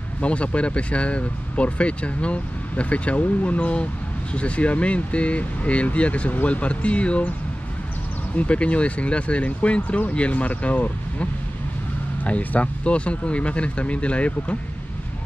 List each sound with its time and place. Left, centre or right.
0.2 s speech: left
8.4 s speech: left